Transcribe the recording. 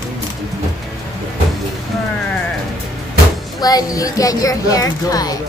When you get your hair cut.